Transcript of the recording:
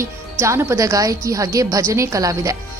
ಜಾನಪದ ಗಾಯಕಿ ಹಾಗೆ ಭಜನೆ ಕಲಾವಿದೆ.